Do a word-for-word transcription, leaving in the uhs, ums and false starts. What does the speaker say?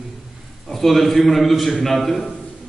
Αυτό, αδελφοί μου, να μην το ξεχνάτε.